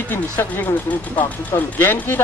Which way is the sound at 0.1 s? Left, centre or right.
Left.